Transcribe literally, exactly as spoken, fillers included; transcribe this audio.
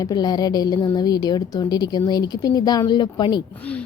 പിള്ളേരുടെ ഇടയിൽ നിന്ന് വീഡിയോ എടുത്തുകൊണ്ടിരിക്കുന്നു. എനിക്ക് പിന്നെ ഇതാണല്ലോ പണി.